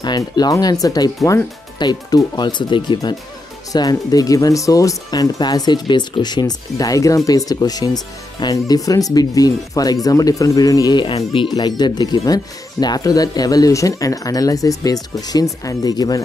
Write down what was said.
And long answer type 1, type 2 also they given. So and they given source and passage based questions, diagram based questions, and difference between, for example, difference between A and B, like that they given. And after that, evaluation and analysis based questions, and they given.